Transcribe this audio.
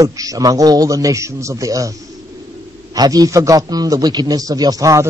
Among all the nations of the earth. Have ye forgotten the wickedness of your fathers?